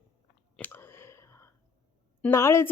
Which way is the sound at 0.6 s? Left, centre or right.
Left.